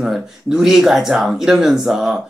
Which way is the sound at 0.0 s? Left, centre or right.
Centre.